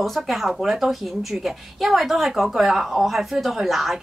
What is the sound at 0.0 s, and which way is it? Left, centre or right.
A woman's voice, centre.